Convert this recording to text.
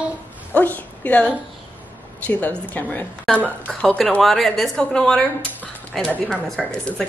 Uy, cuidado. She loves the camera. Some coconut water. This coconut water, I love you, Harmless Harvest. It's like